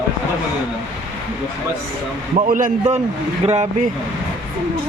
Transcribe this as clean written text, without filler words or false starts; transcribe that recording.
Maulan doon. Grabe.